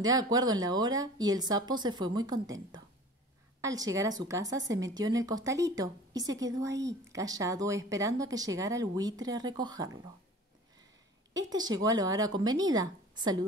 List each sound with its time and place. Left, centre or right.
0.0 s a woman's voice: centre
11.3 s a woman's voice: centre